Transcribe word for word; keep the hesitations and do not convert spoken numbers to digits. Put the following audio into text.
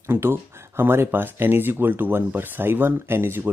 तो हमारे पास n is equal to one पर psi one, n is equal.